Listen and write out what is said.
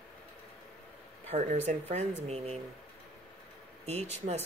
Partners and friends meaning each must